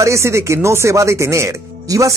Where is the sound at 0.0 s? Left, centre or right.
Right.